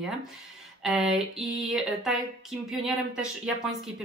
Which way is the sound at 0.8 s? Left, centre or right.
Centre.